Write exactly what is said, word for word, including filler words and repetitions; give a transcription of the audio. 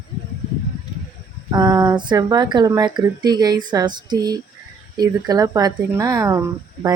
செவ்வாய்க்கிழமை, கிருத்திகை, சஷ்டி இதுக்கெல்லாம் பார்த்திங்கன்னா.